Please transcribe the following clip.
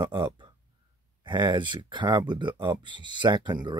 Up has carved up secondary.